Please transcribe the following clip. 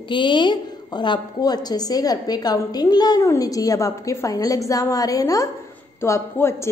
Okay, और आपको अच्छे से घर पे काउंटिंग लर्न होनी चाहिए। अब आपके फाइनल एग्जाम आ रहे हैं ना, तो आपको अच्छे।